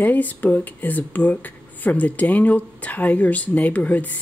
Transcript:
Today's book is a book from the Daniel Tiger's Neighborhood.